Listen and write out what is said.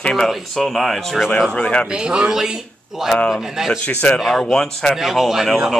Came out so nice, really. I was really happy. Pearly, like, but she said, our once happy home in Illinois.